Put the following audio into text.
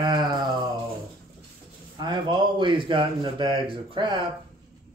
Wow. I have always gotten the bags of crap.